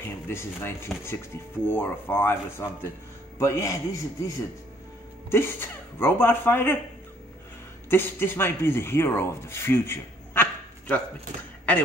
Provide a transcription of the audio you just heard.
This is 1964 or 5 or something. But yeah, this Robot Fighter, this might be the hero of the future. Trust me. Anyway.